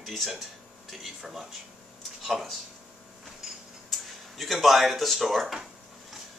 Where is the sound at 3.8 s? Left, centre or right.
Centre.